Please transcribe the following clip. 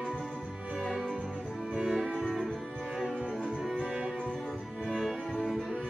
(no speech)